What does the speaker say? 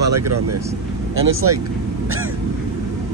I like it on this. And it's like,